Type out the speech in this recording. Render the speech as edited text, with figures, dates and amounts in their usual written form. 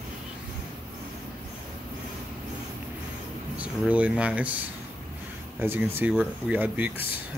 It's really nice. As you can see, we add beaks.